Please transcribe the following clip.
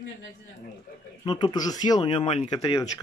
Ну, тут уже съел, у нее маленькая тарелочка.